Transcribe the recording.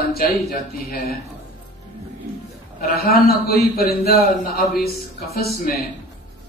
पहुंचाई जाती है। रहा न कोई परिंदा न अब इस कफस में।